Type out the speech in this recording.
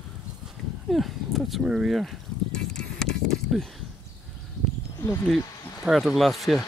Yeah, that's where we are. Lovely, lovely part of Latvia.